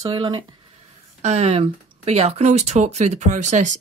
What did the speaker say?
Soil on it. But yeah, I can always talk through the process.